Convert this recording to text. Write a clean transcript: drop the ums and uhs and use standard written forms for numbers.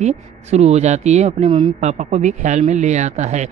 शुरू हो जाती है, अपने मम्मी पापा को भी ख्याल में ले आता है।